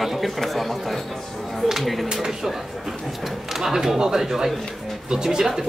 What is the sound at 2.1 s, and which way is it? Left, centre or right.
Speech, centre.